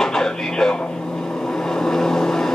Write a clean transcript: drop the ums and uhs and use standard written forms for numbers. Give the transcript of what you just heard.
Detail.